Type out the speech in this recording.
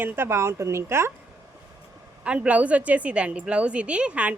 ఎంత బాగుంటుంది ఇంకా. అండ్ బ్లౌజ్ వచ్చేసి ఇదండి. బ్లౌజ్ ఇది హ్యాండ్.